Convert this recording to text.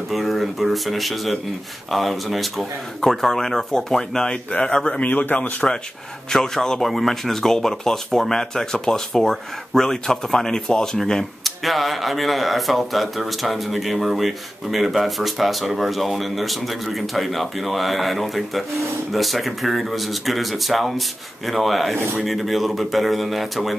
Booter, and Booter finishes it, and it was a nice goal. Corey Carlander, a 4-point night. I mean, you look down the stretch, Joe Charlebois, we mentioned his goal, but a +4. Matt Tex a +4. Really tough to find any flaws in your game. Yeah, I mean, I felt that there was times in the game where we made a bad first pass out of our zone, and there's some things we can tighten up. You know, I don't think the second period was as good as it sounds. You know, I think we need to be a little bit better than that to win.